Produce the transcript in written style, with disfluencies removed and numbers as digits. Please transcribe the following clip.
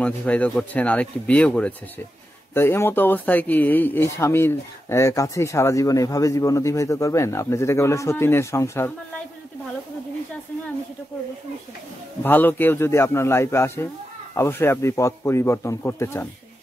অতিবাহিত করছেন, আরেকটি বিয়েও করেছে সে। তো এমতো অবস্থায় কি এই স্বামীর কাছেই সারা জীবন এভাবে জীবন অতিবাহিত করবেন? আপনি যেটাকে বলে সতীনের সংসার। আমার লাইফে যদি ভালো কোনো জিনিস আসে, হ্যাঁ আমি সেটা করবো, সমস্যা নেই। ভালো কেউ যদি আপনার লাইফে আসে, অবশ্যই আপনি পথ পরিবর্তন করতে চান।